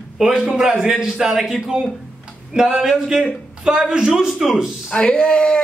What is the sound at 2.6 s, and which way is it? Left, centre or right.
A man's voice, centre.